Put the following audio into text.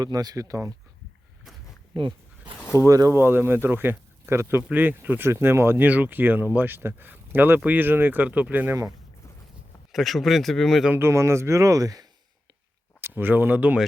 На світанку. Ну, повиривали ми трохи картоплі, тут щось нема, одні жуки, ну, бачите. Але поїждженої картоплі нема. Так що, в принципі, ми там вдома назбирали. Вже вона вдома.